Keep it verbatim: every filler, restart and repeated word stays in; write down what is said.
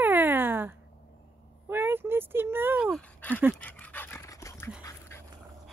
Girl. Where's Misty Moo?